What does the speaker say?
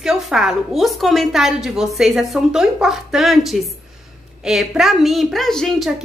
Que eu falo, os comentários de vocês são tão importantes pra mim, pra gente aqui.